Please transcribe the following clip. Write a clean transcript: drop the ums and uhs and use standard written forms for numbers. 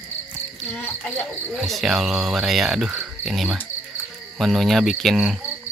Masya Allah baraya, aduh ini mah menunya bikin.